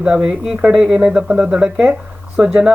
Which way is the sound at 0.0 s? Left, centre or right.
Centre.